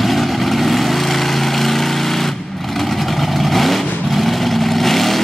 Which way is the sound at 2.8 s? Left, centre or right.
Centre.